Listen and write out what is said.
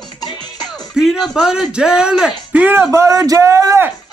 Peanut butter jelly! Peanut butter jelly!